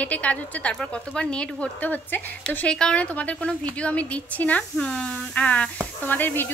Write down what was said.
নেটে কাজ হচ্ছে, তারপর কতবার নেট ভরতে হচ্ছে, তো সেই কারণে তোমাদের কোনো ভিডিও আমি দিচ্ছি না। তোমাদের ভিডিও।